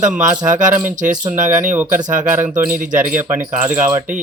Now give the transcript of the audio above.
మా సహకారం మేము చేస్తున్నా కానీ ఒక్కరి సహకారంతో ఇది జరిగే పని కాదు కాబట్టి.